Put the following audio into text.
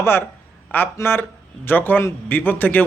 আবার আপনার যখন বিপদ থেকে